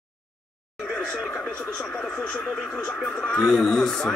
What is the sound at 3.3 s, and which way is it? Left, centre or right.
Speech, centre.